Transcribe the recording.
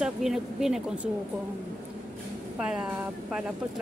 Viene con su para.